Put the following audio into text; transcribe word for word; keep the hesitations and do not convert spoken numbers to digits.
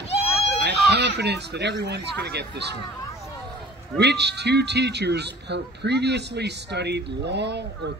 I have confidence that everyone's going to get this one. Which two teachers per- previously studied law or